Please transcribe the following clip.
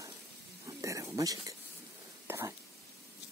Дерево, бачиш? Давай.